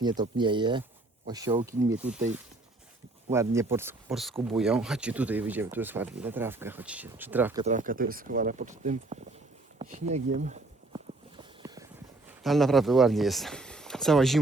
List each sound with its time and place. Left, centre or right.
0.0 s speech: centre
7.6 s speech: right
11.3 s walk: centre
12.4 s speech: centre